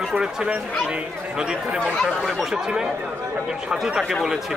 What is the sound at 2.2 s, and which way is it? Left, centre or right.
Speech, centre.